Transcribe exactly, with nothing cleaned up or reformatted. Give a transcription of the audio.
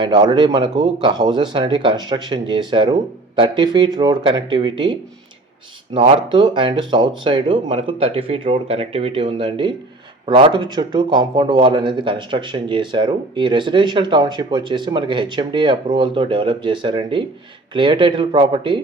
And already మనకు houses అనేది construction చేశారు. Thirty feet road connectivity, north and south side మనకు thirty feet road connectivity ఉందండి. ప్లాట్కు చుట్టూ కాంపౌండ్ వాల్ అనేది కన్స్ట్రక్షన్ చేశారు. ఈ రెసిడెన్షియల్ టౌన్షిప్ వచ్చేసి మనకి హెచ్ఎండిఏ అప్రూవల్తో డెవలప్ చేశారండి. Clear title property.